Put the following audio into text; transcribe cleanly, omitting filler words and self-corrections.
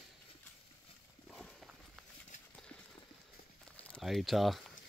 Aici.